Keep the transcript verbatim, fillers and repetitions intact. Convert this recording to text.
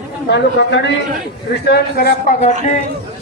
Taluk Athani, Shrishail Karappa Ghati.